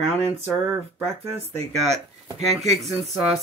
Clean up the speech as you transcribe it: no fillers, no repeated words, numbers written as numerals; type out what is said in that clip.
Crown and Serve breakfast. They got pancakes and sausage.